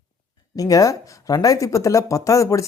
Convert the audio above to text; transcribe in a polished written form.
நீங்கள் 2010இல் 10வது படிச்சு.